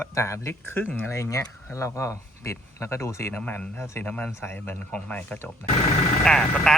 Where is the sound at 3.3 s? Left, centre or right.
Left.